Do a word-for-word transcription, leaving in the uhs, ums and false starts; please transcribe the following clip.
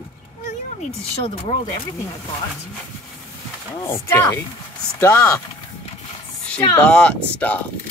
Well, you don't need to show the world everything I bought. Okay. Stuff. Stuff. She bought stuff.